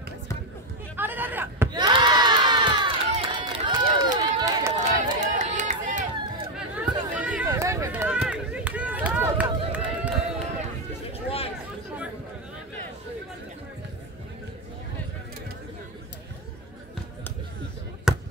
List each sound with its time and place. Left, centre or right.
0.9 s crowd: centre
5.4 s run: right
6.5 s run: centre
11.2 s a sound: left
18.1 s basketball bounce: centre